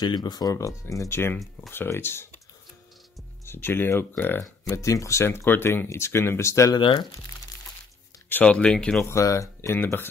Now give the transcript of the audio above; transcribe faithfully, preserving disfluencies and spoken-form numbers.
Jullie bijvoorbeeld in de gym of zoiets. Zodat jullie ook uh, met tien procent korting iets kunnen bestellen daar. Ik zal het linkje nog uh, in de